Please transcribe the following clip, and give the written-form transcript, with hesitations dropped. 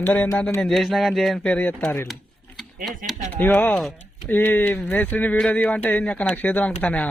అందరు ఏంటంటే నేను చేసినా కానీ చేయని పేరు చెప్తారు వీళ్ళు. ఇగో ఈ మేస్త్రిని వీడియో తీయమంటే ఏం నాకు చేతులు అనుకుంటాను.